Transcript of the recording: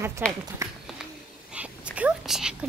Have time to. Let's go check.